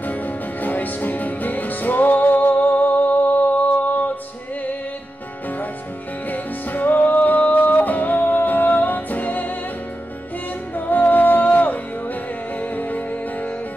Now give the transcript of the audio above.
Christ be exalted, Christ be exalted in all your ways.